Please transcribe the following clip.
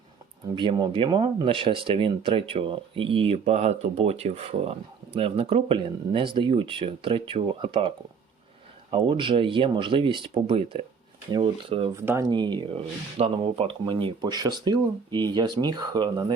Б'ємо, б'ємо. На щастя, він третю, і багато ботів в Некрополі не здають третю атаку. А отже, є можливість побити. І от в даному випадку мені пощастило, і я зміг нанести.